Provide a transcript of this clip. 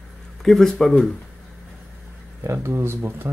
Por que foi esse barulho? É dos botões.